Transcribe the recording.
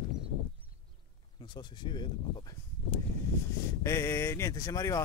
Non so se si vede, ma vabbè. E niente, siamo arrivati.